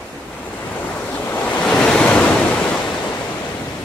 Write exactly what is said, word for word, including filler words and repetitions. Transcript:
(no speech)